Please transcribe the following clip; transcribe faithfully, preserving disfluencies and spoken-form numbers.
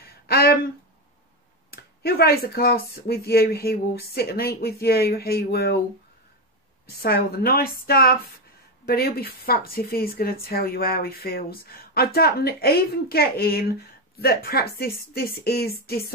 Um, he'll raise a glass with you. He will sit and eat with you. He will say all the nice stuff, but he'll be fucked if he's gonna tell you how he feels. I don't even get in that perhaps this, this is dishonest.